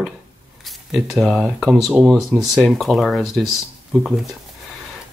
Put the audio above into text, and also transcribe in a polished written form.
It comes almost in the same color as this booklet.